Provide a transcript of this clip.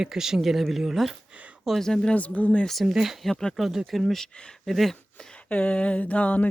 Kışın gelebiliyorlar. O yüzden biraz bu mevsimde yapraklar dökülmüş ve de dağınık.